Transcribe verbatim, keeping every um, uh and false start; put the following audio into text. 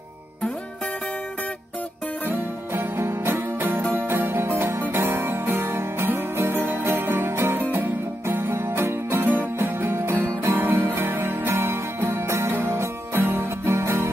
(no speech)